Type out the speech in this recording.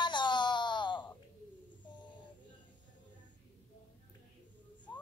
No.